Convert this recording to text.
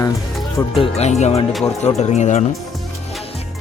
Food വാങ്ങിക്കാൻ വേണ്ടി പുറത്തോട്ടിറങ്ങിയതാണ്.